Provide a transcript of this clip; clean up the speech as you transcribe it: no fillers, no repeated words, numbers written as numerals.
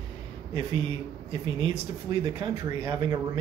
If he needs to flee the country, having a